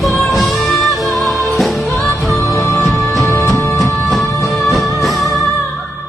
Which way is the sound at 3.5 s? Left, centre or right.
Left.